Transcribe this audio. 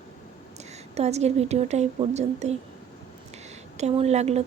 তো আজকের ভিডিওটা এই পর্যন্তই। কেমন লাগলো?